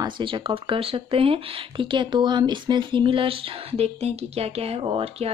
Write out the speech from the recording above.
से चेकआउट कर सकते हैं, ठीक है। तो हम इसमें सिमिलर देखते हैं कि क्या क्या है और क्या।